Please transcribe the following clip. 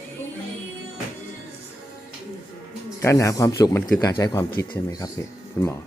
การหาความสุขมันคือการใช้ความคิดใช่ไหมครับพี่คุณหมอ?